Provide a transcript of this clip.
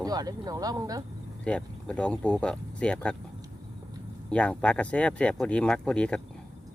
ยอดเลยพี่น้องลองมึงเด้อ แซ่บกระดองปูก็แซ่บครับ ย่างปลาก็แซ่บแซ่บพอดีมักพอดีครับ